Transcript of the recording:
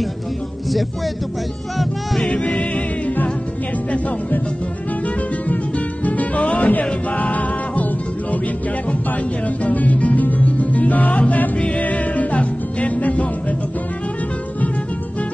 Se fue tu paisana. Mi vida, este son de totón. Oye el bajo, lo bien que acompaña el son. No te pierdas este son de totón.